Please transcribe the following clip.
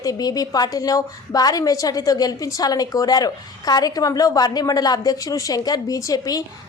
BB పాటిల్ను భారీ మెజార్టీతో గెలిపించాలని కోరారు. కార్యక్రమంలో వర్ని మండల అధ్యక్షులు శంకర్, బీజేపీ.